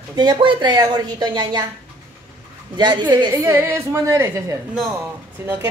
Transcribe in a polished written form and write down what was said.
Ñaña, ¿puede traer a Jorgito, ñaña? Ya dice que sí. Ella es su mano derecha, ¿cierto? No, sino que